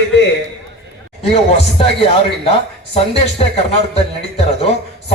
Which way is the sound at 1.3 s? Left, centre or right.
Left.